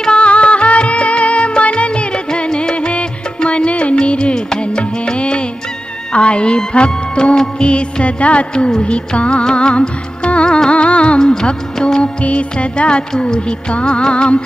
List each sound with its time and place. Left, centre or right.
0.1 s music: left
6.1 s speech: left
8.5 s speech: left
9.4 s music: left
13.2 s speech: left